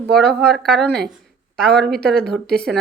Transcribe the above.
বড় হওয়ার কারণে তাওয়ার ভিতরে ধরতেছে না।